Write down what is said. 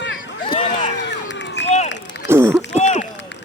Жора! Жора! Жора!